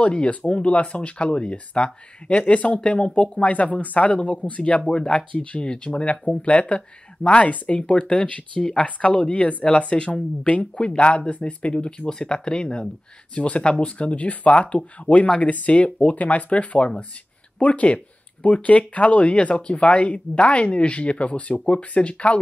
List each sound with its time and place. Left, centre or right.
0.0 s speech: left